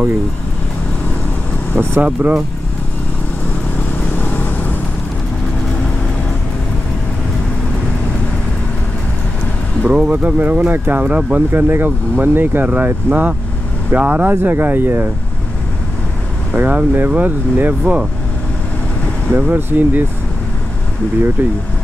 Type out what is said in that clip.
What's up, bro? Bro मतलब मेरे को ना कैमरा बंद करने का मन नहीं कर रहा है, इतना प्यारा जगह है ये। Like, I have never, never, never seen this beauty.